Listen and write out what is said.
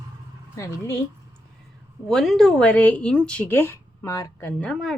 ನಾವಿಲ್ಲಿ 1.5 ಇಂಚಿಗೆ ಮಾರ್ಕನ್ನು.